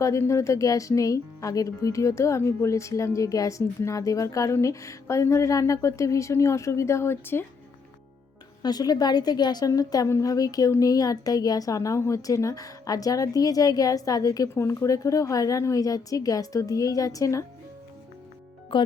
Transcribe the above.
কদিন ধরে তো গ্যাস নেই। আগের ভিডিওতেও আমি বলেছিলাম যে গ্যাস না দেওয়ার কারণে কদিন ধরে রান্না করতে ভীষণই অসুবিধা হচ্ছে। আসলে বাড়িতে গ্যাস আনার তেমনভাবেই কেউ নেই, আর তাই গ্যাস আনাও হচ্ছে না। আর যারা দিয়ে যায় গ্যাস তাদেরকে ফোন করে করে হয়রান হয়ে যাচ্ছি, গ্যাস তো দিয়েই যাচ্ছে না।